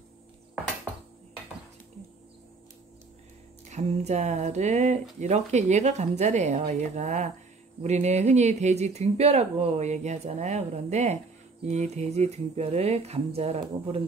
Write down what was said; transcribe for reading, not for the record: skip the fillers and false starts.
감자를 이렇게, 얘가 감자래요. 얘가 우리는 흔히 돼지 등뼈라고 얘기하잖아요. 그런데 이 돼지 등뼈를 감자라고 부른다.